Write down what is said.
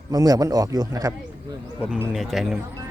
เมื่อมันออกอยู่นะครับ ผมแน่ใจนะ